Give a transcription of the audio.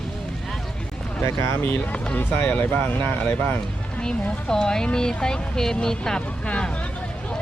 แม่ค้ามีไส้อะไรบ้างหน้าอะไรบ้าง มีหมูฝอย มีไส้เค็ม มีตับค่ะ